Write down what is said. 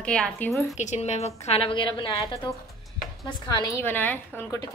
के आती हूँ। किचन में वो खाना वगैरह बनाया था तो बस खाना ही बनाया, उनको।